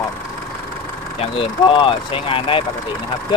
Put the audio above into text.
อย่างอื่นก็ใช้งานได้ปกตินะครับ